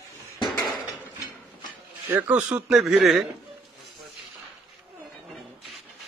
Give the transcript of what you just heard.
एको सूत नहीं भीरे है।